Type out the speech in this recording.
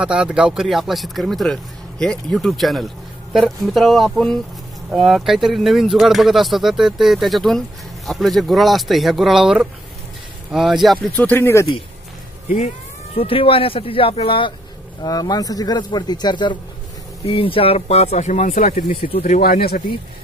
आहात गावकरी आपला शेतकरी मित्र हे यूट्यूब चॅनल. तर मित्रांनो, आपण काहीतरी नवीन जुगाड बघत असतो, तर ते त्याच्यातून आपलं जे गुऱ्हाळ असतं, ह्या गुऱ्हाळावर जी आपली चोथरी निघती, ही चोथरी वाहण्यासाठी जे आपल्याला माणसाची गरज पडते, 4 4 3 4 5 अशी माणसं लागतात निश्चित चोथरी वाहण्यासाठी.